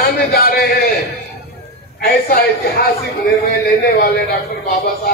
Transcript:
जा रहे हैं। ऐसा ऐतिहासिक निर्णय लेने वाले डॉक्टर बाबा साहब।